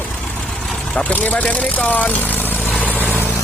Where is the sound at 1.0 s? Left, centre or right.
Left.